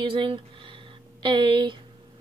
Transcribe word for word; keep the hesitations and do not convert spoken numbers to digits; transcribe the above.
Using a